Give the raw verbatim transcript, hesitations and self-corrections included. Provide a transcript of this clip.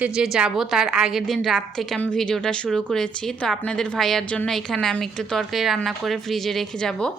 যে যাব তার আগের দিন রাত থেকে আমি ভিডিওটা শুরু করেছি। তো আপনাদের ভাইয়ার জন্য এখানে আমি একটু তরকারি রান্না করে ফ্রিজে রেখে যাব।